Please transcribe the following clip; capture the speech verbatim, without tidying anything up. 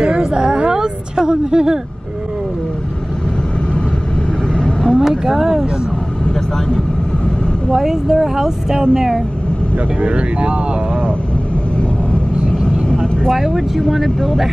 There's a house down there. Oh my gosh. Why is there a house down there? Got buried in the lava. Why would you want to build a